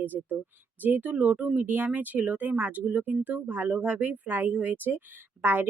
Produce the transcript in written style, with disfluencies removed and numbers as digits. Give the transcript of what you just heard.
যেত। যেহেতু low to মিডিয়ামে ছিল, তাই মাছগুলো কিন্তু ভালোভাবেই ফ্রাই হয়েছে। বাইরে।